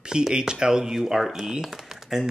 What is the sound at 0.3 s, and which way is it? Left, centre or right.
Speech, right.